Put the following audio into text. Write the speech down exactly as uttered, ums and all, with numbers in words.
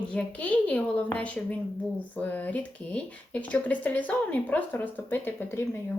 Який, головне, щоб він був рідкий. Якщо кристалізований, просто розтопити потрібно його.